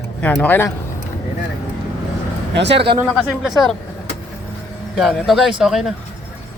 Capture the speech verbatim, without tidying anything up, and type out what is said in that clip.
Yan, okay na. Yan sir, ganun lang kasimple sir. Yan, ito guys, okay na.